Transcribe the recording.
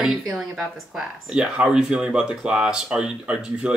How are you feeling about this class? Yeah, how are you feeling about the class? Do you feel like